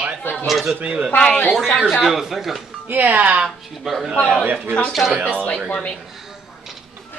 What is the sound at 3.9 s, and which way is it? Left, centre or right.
Speech, centre.